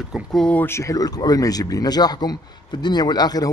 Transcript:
لكم كل شيء حلو لكم قبل ما يجيب لي. نجاحكم في الدنيا والآخرة.